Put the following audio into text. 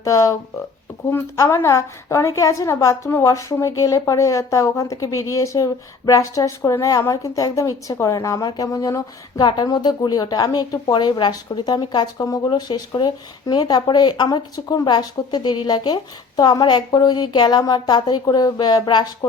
তা ঘুম আমার না, অনেকে আছে না বাথরুমে ওয়াশরুমে গেলে পরে তা ওখান থেকে বেরিয়ে এসে ব্রাশ ট্রাশ করে নেয়, আমার কিন্তু একদম ইচ্ছে করে না, আমার কেমন যেন গাটার মধ্যে গুলিয়ে ওঠে। আমি একটু পরেই ব্রাশ করি। তো আমি কাজকর্মগুলো শেষ করে নিয়ে তারপরে আমার কিছুক্ষণ ব্রাশ করতে দেরি লাগে, তো আমার একবার ওই যে গেলাম আর তাড়াতাড়ি করে ব্রাশ।